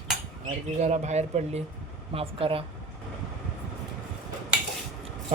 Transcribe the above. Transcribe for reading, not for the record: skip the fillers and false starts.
अर्धी जरा बाहेर पडली, माफ करा.